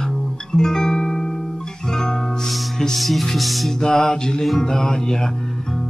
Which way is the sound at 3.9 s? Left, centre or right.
Centre.